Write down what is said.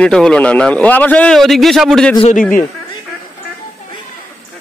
মিনিটও হলো না। না, ও আবার ওদিক দিয়ে সব উঠে যেতেছে, ওদিক দিয়ে।